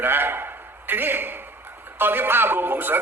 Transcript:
นะ ทีนี้ ตอนนี้ภาพรวมของสถาน